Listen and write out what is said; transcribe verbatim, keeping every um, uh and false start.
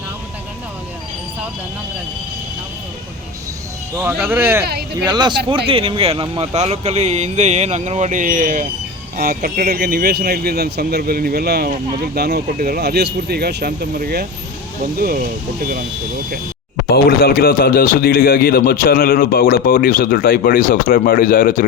ನಾವು ತಗೊಂಡು ಅವಾಗ ಎರಡು ಸಾವಿರದ ಹನ್ನೊಂದರಾಗ ನಾವು ಕೊಟ್ಟಿವಿ. ಸೊ ಹಾಗಾದರೆ ಇವೆಲ್ಲ ಸ್ಫೂರ್ತಿ ನಿಮಗೆ. ನಮ್ಮ ತಾಲೂಕಲ್ಲಿ ಹಿಂದೆ ಏನು ಅಂಗನವಾಡಿ ಆ, ಕಟ್ಟಡಕ್ಕೆ ನಿವೇಶನ ಇಲ್ಲದಿದ್ದ ಸಂದರ್ಭದಲ್ಲಿ ನೀವೆಲ್ಲ ಮೊದಲು ದಾನ ಕೊಟ್ಟಿದ್ದಲ್ಲ, ಅದೇ ಸ್ಫೂರ್ತಿ ಈಗ ಶಾಂತಮ್ಮರಿಗೆ ಬಂದು ಕೊಟ್ಟಿದ್ದಾರೆ ಅನಿಸ್ತದೆ. ಓಕೆ. ಪಾವಗಡ ತಾಲೂಕಿನ ತಾಜಾ ಸುದ್ದಿಗಳಿಗಾಗಿ ನಮ್ಮ ಚಾನಲನ್ನು ಪಾವಗಡ ಪವರ್ ನ್ಯೂಸ್ ಎಂದು ಟೈಪ್ ಮಾಡಿ, ಸಬ್ಸ್ಕ್ರೈಬ್ ಮಾಡಿ. ಜಾಹೀರಾತು.